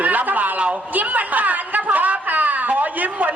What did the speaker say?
ล่ำลาเรา ยิ้มหวานๆก็พอค่ะ ขอยิ้มหวาน